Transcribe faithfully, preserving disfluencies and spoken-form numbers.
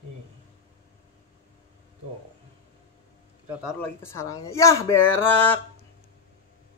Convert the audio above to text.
Nih. Tuh. Kita taruh lagi ke sarangnya. Yah, berak.